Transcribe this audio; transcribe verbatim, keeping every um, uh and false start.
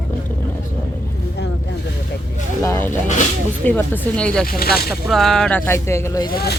বুঝতেই পারতেছেন, এই দেখেন গাছটা পুরাটা খাইতে হয়ে গেল, এই দেখেন।